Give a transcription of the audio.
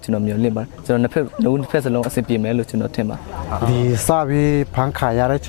ကျွန်တော်မျှော်လင့်ပါတယ်။ကျွန်တော်နှစ်ဖက်စလုံးအဆင်ပြေမယ်လို့ကျွန်တော်ထင်ပါ ဒီစပြီးဖမ်းခံရတဲ့။